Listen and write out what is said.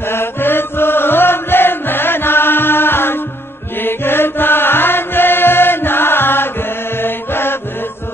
በፍጹም ልመናሽ ይቅርታ እንድናገኝ በፍጹም።